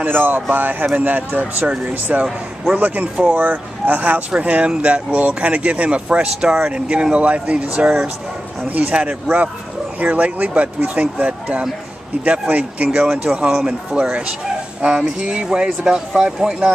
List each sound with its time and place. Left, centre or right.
0.0 s speech: right
2.1 s speech: right